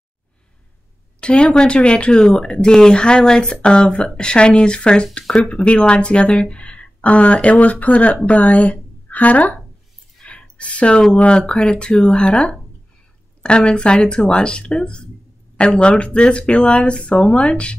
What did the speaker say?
Today I'm going to react to the highlights of SHINee's first group VLive together. It was put up by Hara, so credit to Hara. I'm excited to watch this. I loved this VLive so much.